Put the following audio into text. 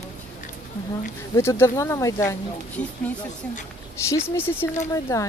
Ага. Ви тут давно на Майдані? 6 місяців. 6 місяців на Майдані.